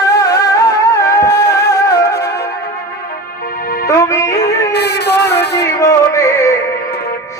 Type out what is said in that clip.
তুমি মোর জীবনে।